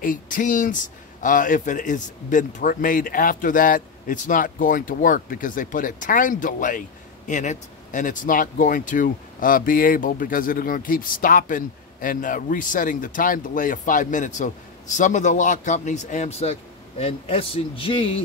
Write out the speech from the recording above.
18s. If it has been made after that, it's not going to work because they put a time delay in it, and it's not going to be able, because it's going to keep stopping and resetting the time delay of 5 minutes. So some of the lock companies, AMSEC and S&G,